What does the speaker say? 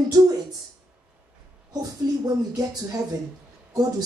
Do it. Hopefully, when we get to heaven, God will